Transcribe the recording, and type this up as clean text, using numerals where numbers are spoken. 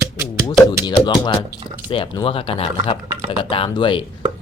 โอ้โหสูตรนี้รับรองว่าแซ่บนัวคักขนาดนะครับ แล้วก็ตามด้วย